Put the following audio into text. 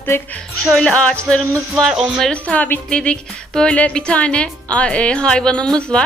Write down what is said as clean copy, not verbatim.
Şöyle ağaçlarımız var, onları sabitledik. Böyle bir tane hayvanımız var.